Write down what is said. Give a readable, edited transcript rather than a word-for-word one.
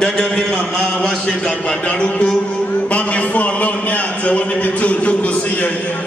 Gẹ́gẹ́ bí màmá wa ṣe dàgbà darúgbó, bá mi fún Ọlọ́run ní àtẹ́wọ́ níbi tó jókòó sí yẹn.